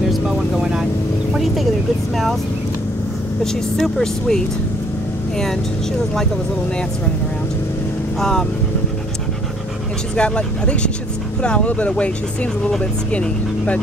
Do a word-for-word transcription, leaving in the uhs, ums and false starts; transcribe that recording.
There's mowing going on. What do you think of their good smells? But she's super sweet, and she doesn't like all those little gnats running around. Um, and she's got, like, I think she should put on a little bit of weight. She seems a little bit skinny, but